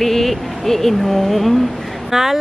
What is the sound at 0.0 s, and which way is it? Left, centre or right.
Speech, centre.